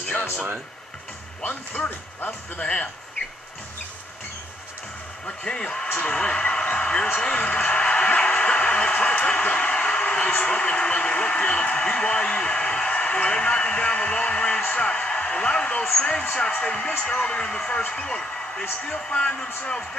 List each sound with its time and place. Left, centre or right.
1.4 s speech: left
2.6 s speech: centre
5.2 s a man's voice: centre